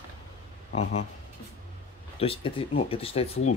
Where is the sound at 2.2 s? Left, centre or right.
Centre.